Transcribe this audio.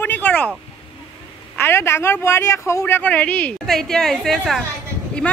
কৰক। আৰু ডাঙৰ বোৱাৰীয়েক শহুৰেকৰ হেৰি এতিয়া আহিছে চা ইমান।